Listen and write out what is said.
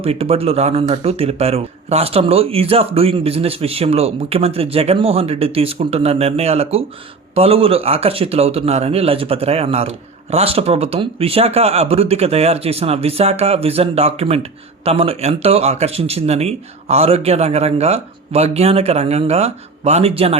పెట్టుబడులు రానున్నట్టు తెలిపారు. రాష్ట్రంలో is of doing business విషయంలో ముఖ్యమంత్రి జగన్మోహన్ రెడ్డి తీసుకుంటున్న నిర్ణయాలకు పలువురు ఆకర్షితులవుతున్నారని లజపతిరాయ్ అన్నారు. రాష్ట్ర ప్రభుత్వం విశాఖ అభివృద్ధికి తయారు చేసిన విశాఖ విజన్ డాక్యుమెంట్ తమను ఎంతో ఆకర్షించిందని, ఆరోగ్య రంగంగా, వైజ్ఞానిక రంగంగా, వాణిజ్య.